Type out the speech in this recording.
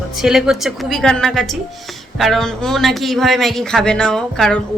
ছেলে করছে খুবই কান্নাকাটি, কারণ ও নাকি এইভাবে ম্যাগি খাবে না ও, কারণ।